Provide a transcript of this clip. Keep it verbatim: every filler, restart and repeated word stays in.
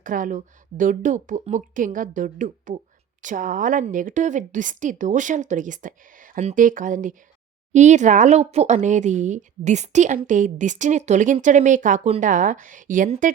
చక్రాలు, దొడ్డు ఉప్పు, ముఖ్యంగా దొడ్డు ఉప్పు చాలా నెగటివ్ దృష్టి దోషాలు తొలగిస్తాయి. అంతేకాదండి, ఈ రాళ్ళ ఉప్పు అనేది దిష్టి అంటే దిష్టిని తొలగించడమే కాకుండా ఎంత.